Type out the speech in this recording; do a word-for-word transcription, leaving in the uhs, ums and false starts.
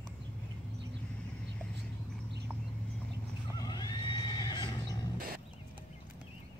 (no speech)